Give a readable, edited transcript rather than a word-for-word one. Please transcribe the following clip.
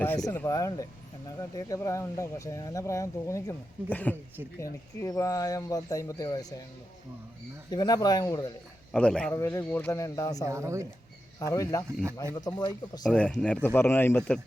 വയസ്സുണ്ട്, പ്രായമുണ്ട്. എന്നെക്കാട്ടിയൊക്കെ പ്രായമുണ്ടാവും. പക്ഷേ ഞാനാ പ്രായം തോന്നിക്കുന്നു. എനിക്ക് പ്രായം 57 വയസ്സായുള്ളൂ. ഇവനാ പ്രായം കൂടുതൽ. അതല്ലേ? 60-ൽ കൂടുതൽ ഉണ്ടാകാൻ സാധ്യത. 60ഇല്ല, 59 ആയിക്കോ പ്രശ്നം. അതെ, നേരത്തെ പറഞ്ഞ 58.